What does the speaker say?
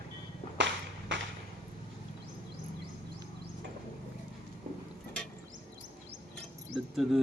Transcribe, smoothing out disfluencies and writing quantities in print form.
அடுத்தது.